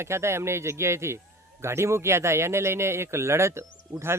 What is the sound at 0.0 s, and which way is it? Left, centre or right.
A man's voice, right.